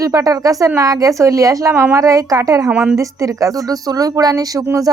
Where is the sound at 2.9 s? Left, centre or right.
Right.